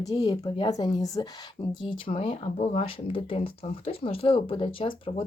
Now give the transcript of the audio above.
Події, пов'язані з дітьми або вашим дитинством. Хтось, можливо, буде час проводити.